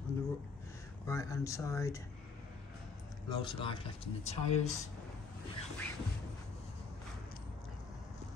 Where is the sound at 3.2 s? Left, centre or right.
Centre.